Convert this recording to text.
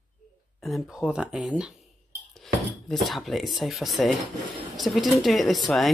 And then pour that in. This tablet is so fussy. So if we didn't do it this way,